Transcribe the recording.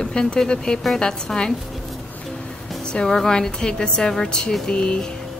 Pin through the paper, that's fine. So we're going to take this over to the